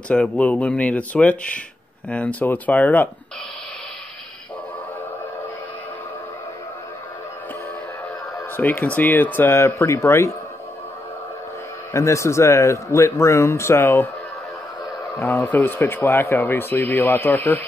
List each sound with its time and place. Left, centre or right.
0.1 s speech: centre
8.4 s speech: left
9.6 s speech: left
11.9 s speech: left
15.1 s speech: left